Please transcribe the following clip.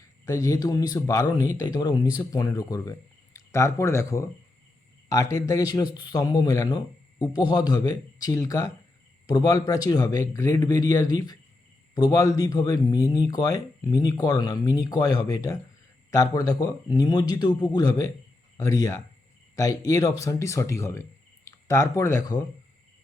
তাই যেহেতু 1912 নেই, তাই তোমরা 1915 করবে। তারপরে দেখো, আটের দাগে ছিল স্তম্ভ মেলানো, উপহ্রদ হবে চিল্কা, প্রবাল প্রাচীর হবে great barrier reef, প্রবাল দ্বীপ হবে মিনিকয়, মিনিকর না, মিনিকয় হবে এটা। তারপরে দেখো, নিমজ্জিত উপকূল হবে রিয়া, তাই এর অপশানটি সঠিক হবে। তারপরে দেখো।